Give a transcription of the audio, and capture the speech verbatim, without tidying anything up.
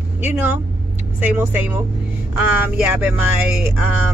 You know, same old, same old. Um, yeah, but my um.